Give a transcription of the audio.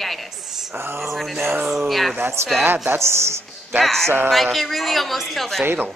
Oh no, that's bad. That's like it really almost killed him. Fatal.